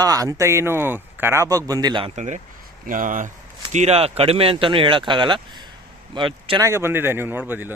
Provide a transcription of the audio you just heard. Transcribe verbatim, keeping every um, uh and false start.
ಅಂತ ಏನು ಖರಾಬಾಗಿ ಬಂದಿಲ್ಲ ಅಂತಂದರೆ ತೀರಾ ಕಡಿಮೆ ಅಂತಲೂ ಹೇಳೋಕ್ಕಾಗಲ್ಲ, ಚೆನ್ನಾಗೇ ಬಂದಿದೆ. ನೀವು ನೋಡ್ಬೋದಿಲ್ಲ.